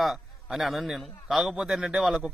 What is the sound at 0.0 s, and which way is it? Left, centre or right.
A man's voice, centre.